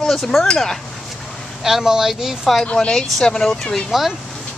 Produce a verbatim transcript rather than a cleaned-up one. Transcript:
Is Myrna. Animal I D five one eight seven oh three one.